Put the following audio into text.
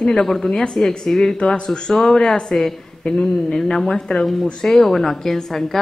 Tiene la oportunidad, sí, de exhibir todas sus obras en una muestra de un museo, bueno, aquí en San Carlos.